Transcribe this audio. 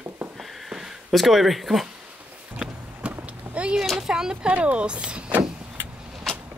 Let's go, Avery. Come on. Oh, you're in the found the puddles.